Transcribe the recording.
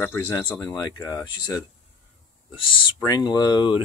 Represent something like, she said, the Springload